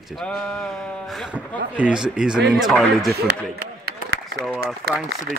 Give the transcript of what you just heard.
He's an entirely different league. So thanks to the